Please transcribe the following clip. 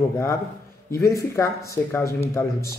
advogado e verificar se é caso de inventário judicial.